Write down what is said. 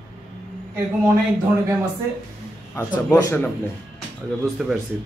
এরকম অনেক ধরনের ব্যায়াম আছে। আচ্ছা বসেন আপনি। আচ্ছা বুঝতে পারছি।